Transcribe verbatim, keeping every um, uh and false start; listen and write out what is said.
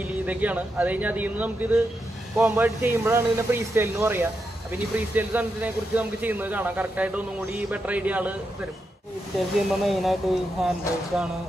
ഇതൊക്കെയാണ്. അത് കഴിഞ്ഞ് അതിൽ നിന്ന് നമുക്കിത് കോംബോ ആയിട്ട് ചെയ്യുമ്പോഴാണ് ഇതിനെ ഫ്രീ സ്റ്റൈൽ എന്ന് പറയുക. അപ്പം ഇനി ഫ്രീ സ്റ്റൈൽ സ്റ്റണ്ട്സിനെ കുറിച്ച് നമുക്ക് ചെയ്യുന്നത് കാണാം. കറക്റ്റായിട്ട് ഒന്നും കൂടി ബെറ്റർ ഐഡിയ ആള് തരും. ഫ്രീ സ്റ്റൈൽ ചെയ്യുമ്പോൾ മെയിനായിട്ട് ഈ ഹാൻഡ് ബ്രേക്കാണ്.